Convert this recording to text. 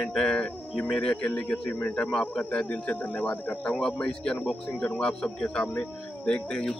है, ये मेरे अकेले की अचीवमेंट है। मैं आपका तहे दिल से धन्यवाद करता हूँ। अब मैं इसकी अनबॉक्सिंग करूँगा आप सबके सामने, देखते हैं।